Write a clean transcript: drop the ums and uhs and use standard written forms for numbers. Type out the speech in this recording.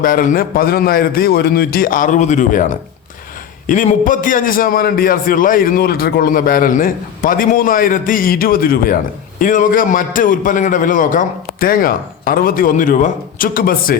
ബാരലിന് 11,160 രൂപയാണ്. ഇനി 35% DRC ഉള്ള 200 ലിറ്റർ കൊള്ളുന്ന ബാരലിന് 13,020 രൂപയാണ്. ഇനി നമുക്ക് മറ്റ് ഉൽപ്പന്നങ്ങളുടെ വില നോക്കാം. തേങ്ങ 61 രൂപ, ചുക്ക് ബസ്റ്റ്.